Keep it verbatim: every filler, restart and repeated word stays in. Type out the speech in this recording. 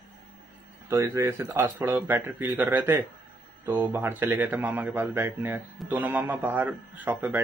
तो इस वजह से आज थोड़ा बेटर फील कर रहे थे, तो बाहर चले गए थे मामा के पास बैठने। दोनों मामा बाहर शॉप पे बैठ।